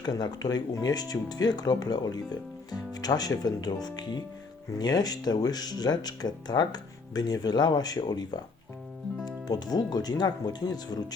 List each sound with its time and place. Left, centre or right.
0.0 s speech: left